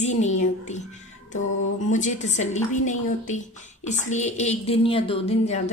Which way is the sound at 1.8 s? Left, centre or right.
Centre.